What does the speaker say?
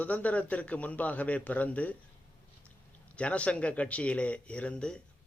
சுதந்திரத்திற்கு முன்பாகவே பிறந்து ஜனசங்க கட்சியிலே இருந்து.